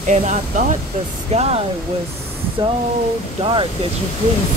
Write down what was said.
And I thought the sky was so dark that you couldn't